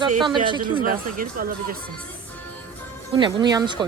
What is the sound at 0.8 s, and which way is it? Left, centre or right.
Speech, right.